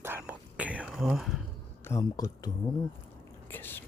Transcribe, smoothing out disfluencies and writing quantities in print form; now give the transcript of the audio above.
닮을게요. 다음 것도 이렇게.